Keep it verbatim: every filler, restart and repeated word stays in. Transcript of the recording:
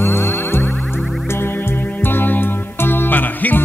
Para gente.